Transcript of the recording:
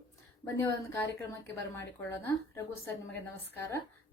ಬನ್ನಿ, ಅವರನ್ನು ಕಾರ್ಯಕ್ರಮಕ್ಕೆ ಬರಮಾಡಿಕೊಳ್ಳೋಣ. ರಘು ಸರ್, ನಿಮಗೆ ನಮಸ್ಕಾರ.